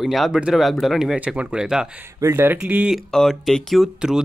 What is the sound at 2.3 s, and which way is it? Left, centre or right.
Speech, right.